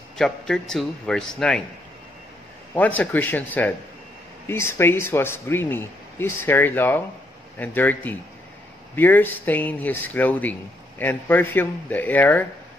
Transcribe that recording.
Chapter 2, verse 9. Once a Christian said, his face was grimy, his hair long and dirty. Beer stained his clothing and perfumed the air.